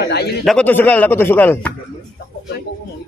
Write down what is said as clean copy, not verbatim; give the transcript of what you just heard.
Dako to sukal, dako to sukal.